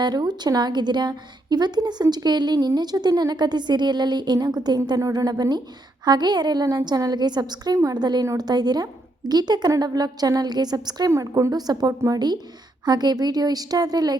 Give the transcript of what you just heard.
ಯಾರು ಚೆನ್ನಾಗಿದ್ದೀರಾ? ಇವತ್ತಿನ ಸಂಚಿಕೆಯಲ್ಲಿ ನಿನ್ನ ಜೊತೆ ನನ್ನ ಕತೆ ಸೀರಿಯಲಲ್ಲಿ ಏನಾಗುತ್ತೆ ಅಂತ ನೋಡೋಣ ಬನ್ನಿ. ಹಾಗೆ ಯಾರೆಲ್ಲ ನನ್ನ ಚಾನಲ್ಗೆ ಸಬ್ಸ್ಕ್ರೈಬ್ ಮಾಡ್ದಲೇ ನೋಡ್ತಾ ಇದ್ದೀರಾ, ಗೀತಾ ಕನ್ನಡ ವ್ಲಾಗ್ ಚಾನಲ್ಗೆ ಸಬ್ಸ್ಕ್ರೈಬ್ ಮಾಡಿಕೊಂಡು ಸಪೋರ್ಟ್ ಮಾಡಿ. ಹಾಗೆ ವಿಡಿಯೋ ಇಷ್ಟ ಆದರೆ ಲೈಕ್.